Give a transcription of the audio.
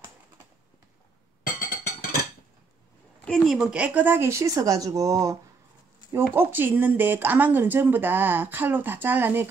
깻잎은 깨끗하게 씻어가지고 요 꼭지 있는데 까만 거는 전부 다 칼로 다 잘라내.